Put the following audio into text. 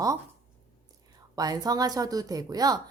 완성하셔도 되고요.